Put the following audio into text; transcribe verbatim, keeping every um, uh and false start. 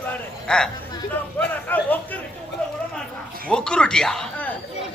ஆ. நான் போனாக்கா ஒக்கரிட்டு உள்ள விட மாட்டான். ஒக்கு ரொட்டியா?